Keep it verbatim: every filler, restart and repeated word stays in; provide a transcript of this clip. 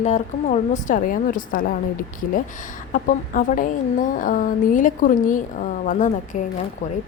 എല്ലാവർക്കും ഓൾമോസ്റ്റ് അറിയാവുന്ന ഒരു സ്ഥലമാണ് ഇടുക്കിയിൽ. അപ്പം അവിടെ ഇന്ന് നീലക്കുറിഞ്ഞി വന്നതെന്നൊക്കെ ഞാൻ കുറേ.